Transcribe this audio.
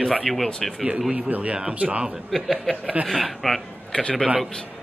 In fact, you will see a food. Yeah, we will, yeah, I'm starving. Right, catch you in a bit, folks.